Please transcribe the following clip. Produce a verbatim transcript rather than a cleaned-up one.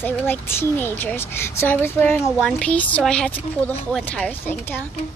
They were like teenagers. So I was wearing a one piece, so I had to pull the whole entire thing down.